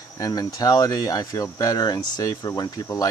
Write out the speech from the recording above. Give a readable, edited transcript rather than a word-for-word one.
and mentality. I feel better and safer when people like